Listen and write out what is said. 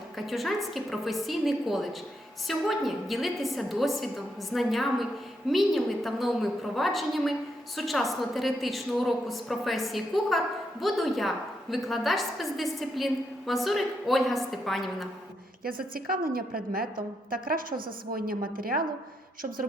Катюжанський професійний коледж. Сьогодні ділитися досвідом, знаннями, вміннями та новими впровадженнями сучасного теоретичного уроку з професії кухар буду я, викладач спецдисциплін Мазурик Ольга Степанівна. Для зацікавлення предметом та кращого засвоєння матеріалу, щоб зробити